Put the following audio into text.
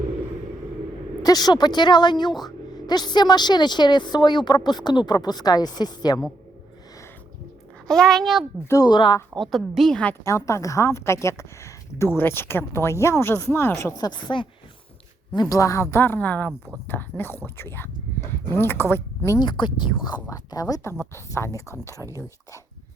Ти що, потеряла нюх? Ти ж всі машини через свою пропускну пропускаєш систему. Я не дура. Ото бігать і отак гавкать, як дурочки. То я вже знаю, що це все неблагодарна робота. Не хочу я. Мені котів хватить, а ви там от самі контролюйте.